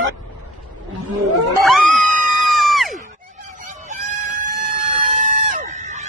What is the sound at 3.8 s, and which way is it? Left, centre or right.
Chicken, right.